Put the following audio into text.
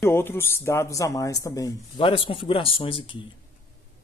E outros dados a mais também. Várias configurações aqui.